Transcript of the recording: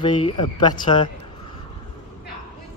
Be a better.